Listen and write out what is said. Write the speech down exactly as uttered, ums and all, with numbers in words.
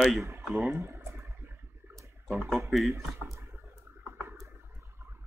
You clone, you can copy it.